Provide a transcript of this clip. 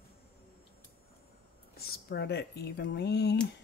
Spread it evenly.